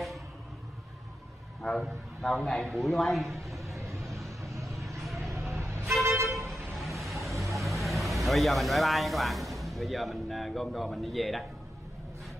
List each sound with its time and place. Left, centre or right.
1.6 s a man's voice: centre
3.6 s vehicle: right
5.5 s vehicle: right
6.5 s music: centre
7.5 s speech: centre